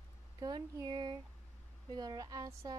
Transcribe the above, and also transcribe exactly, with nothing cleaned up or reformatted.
Go in here, we go to assets.